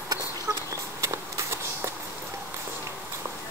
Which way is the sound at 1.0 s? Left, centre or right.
Right.